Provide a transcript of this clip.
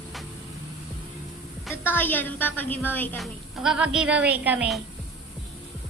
Totoo yun, magpapag-giveaway kami. Magpapag-giveaway kami.